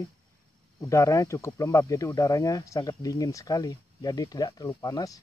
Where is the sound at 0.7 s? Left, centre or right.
Centre.